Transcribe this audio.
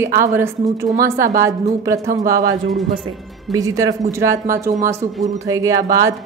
આ વર્ષનું ચોમાસા બાદનું પ્રથમ વાવાઝોડું હશે. બીજી તરફ ગુજરાતમાં ચોમાસું પૂરું થઈ ગયા બાદ.